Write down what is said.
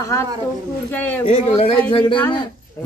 हाथ तो टूट गए। एक लड़ाई झगड़े में।